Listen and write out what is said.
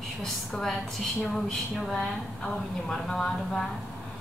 Švestkové, třešňovo-višňové, ale hodně marmeládové.